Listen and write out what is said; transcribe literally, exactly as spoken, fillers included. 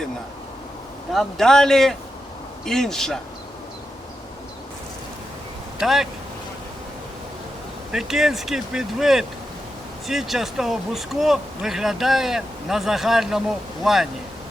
Там далі інша. Так, пекінський підвид сітчастого бузку виглядає на загальному плані.